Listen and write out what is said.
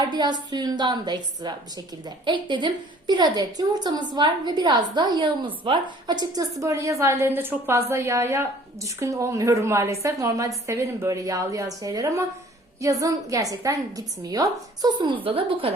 Biraz suyundan da ekstra bir şekilde ekledim. Bir adet yumurtamız var ve biraz da yağımız var. Açıkçası böyle yaz aylarında çok fazla yağa düşkün olmuyorum maalesef. Normalde severim böyle yağlı yağ şeyler ama yazın gerçekten gitmiyor. Sosumuzda da bu kadar.